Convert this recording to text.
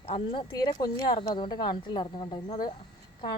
അന്ന് തീരെ കുഞ്ഞായിരുന്നു, അതുകൊണ്ട് കാണിട്ടില്ലായിരുന്നു. കണ്ടോ, ഇന്നത്.